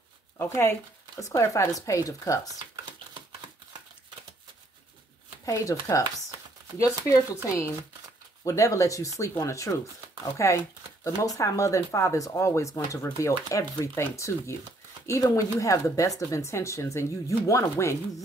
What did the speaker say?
Okay, let's clarify this Page of Cups. Page of Cups. Your spiritual team will never let you sleep on the truth, okay? The Most High Mother and Father is always going to reveal everything to you. Even when you have the best of intentions and you want to win, you